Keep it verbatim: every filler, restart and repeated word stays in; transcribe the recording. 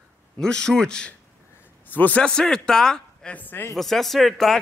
No chute. Se você acertar... É cem? Se você acertar...